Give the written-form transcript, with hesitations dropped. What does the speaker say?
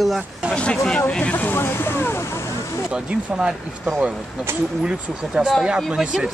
Пошлите, я переведу. Один фонарь и второй вот на всю улицу, хотя стоят, но не светят.